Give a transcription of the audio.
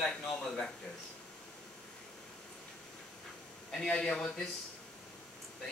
Like normal vectors. Any idea what this, the